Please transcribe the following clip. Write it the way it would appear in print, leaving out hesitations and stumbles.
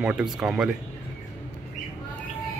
Motives काम वाले।